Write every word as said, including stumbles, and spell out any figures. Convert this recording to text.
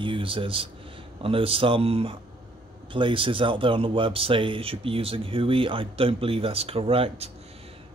Uses. I know some places out there on the web say it should be using H U I. I don't believe that's correct.